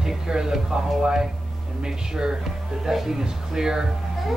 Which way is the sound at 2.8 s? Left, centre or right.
Centre.